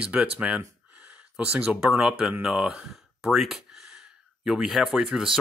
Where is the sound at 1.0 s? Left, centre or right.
Centre.